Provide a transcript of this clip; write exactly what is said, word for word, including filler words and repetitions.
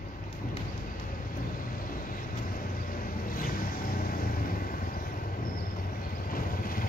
(no speech)